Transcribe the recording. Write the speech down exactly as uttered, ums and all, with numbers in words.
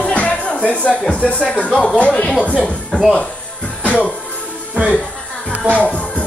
Ten seconds, ten seconds, go, go in, come on, ten. One, two, three, four.